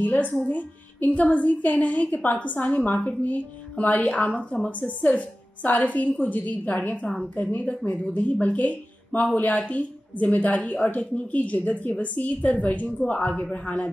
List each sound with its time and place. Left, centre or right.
0.0 s a woman's voice: left